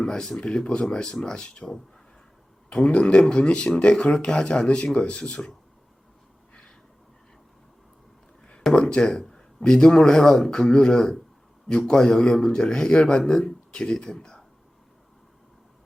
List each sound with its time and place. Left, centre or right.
0.0 s speech: centre
2.6 s speech: left
8.7 s speech: centre